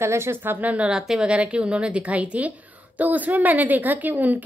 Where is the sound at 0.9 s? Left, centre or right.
Centre; by 4.4 s right.